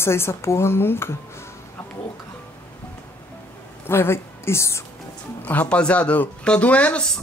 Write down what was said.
Sair essa porra nunca. A boca. Vai, vai. Isso. Rapaziada, tá doendo.